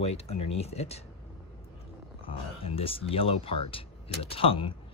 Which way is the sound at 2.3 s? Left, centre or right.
Left.